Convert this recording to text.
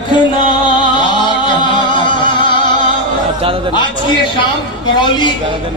आज की ये शाम करौली।